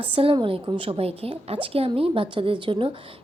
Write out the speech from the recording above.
আসসালামু আলাইকুম সবাইকে। আজকে আমি বাচ্চাদের জন্য